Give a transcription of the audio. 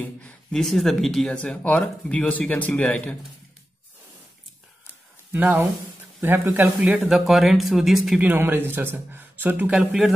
This is the VTH or VOC, you can simply write. Now we have to calculate the current through these 15 ohm resistors. So to calculate